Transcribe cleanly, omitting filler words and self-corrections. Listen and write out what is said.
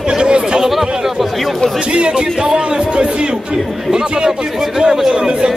Підрозділу «Беркут», ті, які давали вказівки, і ті, які виконували незаконні.